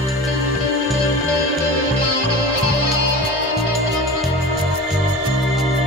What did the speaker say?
(no speech)